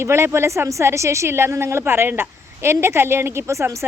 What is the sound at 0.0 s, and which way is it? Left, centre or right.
A woman's voice, right.